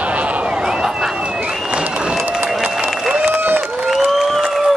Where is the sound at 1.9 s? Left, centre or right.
Right.